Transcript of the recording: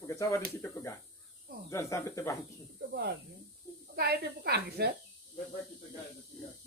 Pegang, coba di situ pegang. Jangan sampai terbanting. Terbanting. Kayak dia pegang, ya. Baik, kita gae.